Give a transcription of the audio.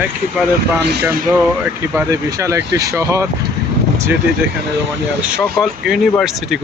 একেবারে প্রাণকেন্দ্র, একেবারে বিশাল একটি শহর, যেখানে রোমানিয়ার সকল ইউনিভার্সিটি।